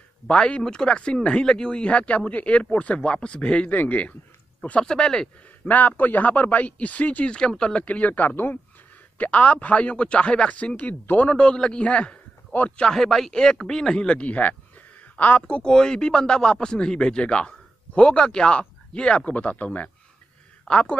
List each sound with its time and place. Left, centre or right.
0.3 s speech: left
4.8 s speech: centre
5.7 s a man's voice: left
7.3 s speech: centre; by 8.5 s left
9.2 s speech: left
12.8 s speech: centre; by 15.4 s left
15.4 s speech: centre; by 19.9 s left
20.6 s speech: centre